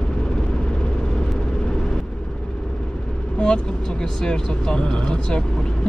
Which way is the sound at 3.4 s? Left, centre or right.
Left.